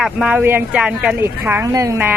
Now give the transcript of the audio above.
ลับมาเวียงจันทน์กันอีกครั้งหนึ่งนะ